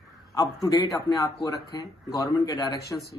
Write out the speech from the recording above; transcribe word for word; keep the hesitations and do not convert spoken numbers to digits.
Up to date अपने आप को रखें, गवर्नमेंट के डायरेक्शंस।